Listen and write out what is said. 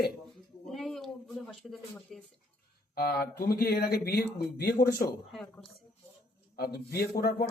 नहीं, ও বলে হসপিটালে ভর্তি আছে। তুমি কি এর আগে বিয়ে বিয়ে করেছো? হ্যাঁ, করছি। আর বিয়ে করার পর?